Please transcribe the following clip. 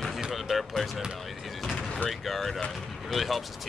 He's one of the better players in the Valley. He's a great guard. He really helps his team.